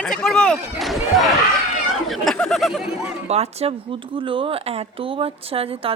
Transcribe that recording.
করবো। বাচ্চা ভূতগুলো এত বাচ্চা যে।